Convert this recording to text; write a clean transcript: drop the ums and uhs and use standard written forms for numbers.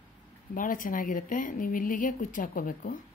ಭಾಳ ಚೆನ್ನಾಗಿರುತ್ತೆ. ನೀವು ಇಲ್ಲಿಗೆ ಕುಚ್ಚು ಹಾಕೋಬೇಕು.